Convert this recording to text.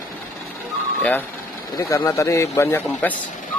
Ya, ini karena tadi bannya kempes.